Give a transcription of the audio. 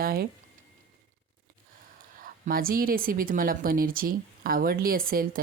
आहे. माझी ही रेसिपी तुम्हाला पनीरची आवडली असेल तर.